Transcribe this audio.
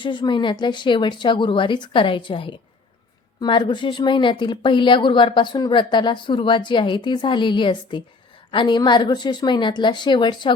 महिन्यातल्या शेवटच्या गुरुवारीच करायचे आहे. मार्गशीर्ष महिन्यातील पहिल्या गुरुवारपासून व्रताला सुरुवात जी आहे ती झालेली असते आणि मार्गशीर्ष महिन्यातला शेवटच्या.